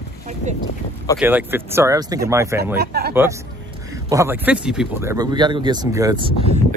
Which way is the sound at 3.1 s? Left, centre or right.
Centre.